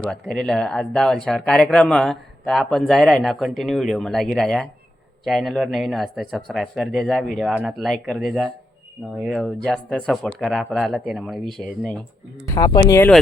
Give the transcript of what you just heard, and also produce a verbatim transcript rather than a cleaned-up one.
सुरुवात करेल. आज दावलशावर कार्यक्रम, तर आपण जाहीर आहे ना, कंटिन्यू व्हिडिओ मला लागी राया. चॅनलवर नवीन असतं सबस्क्राईब कर दे जा, व्हिडिओ आवडत लाईक कर दे जा, न- जास्त सपोर्ट करा आपल्याला, त्यामुळे विषय नाही. आपण येलो.